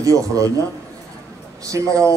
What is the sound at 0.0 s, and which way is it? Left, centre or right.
Speech, right.